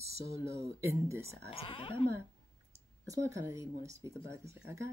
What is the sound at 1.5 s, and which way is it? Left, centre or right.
Speech, left.